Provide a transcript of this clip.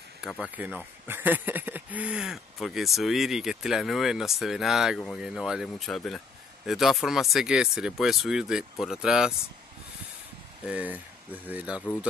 Capaz que no. Porque subir y que esté la nube no se ve nada, como que no vale mucho la pena. De todas formas sé que se le puede subir por atrás, desde la ruta.